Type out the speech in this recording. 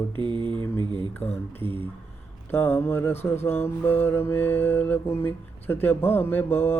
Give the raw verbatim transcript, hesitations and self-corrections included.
ಕೋಟಿ ಮಿಗೆ ಕಾಂತಿ ತಾಮರಸ ಸಾಂಬಾರ ಮೇಲಕುಮಿ ಸತ್ಯಭಾಮೆ ಭವ.